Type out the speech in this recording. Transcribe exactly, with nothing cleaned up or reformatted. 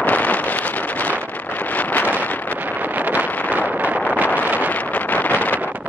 (no speech)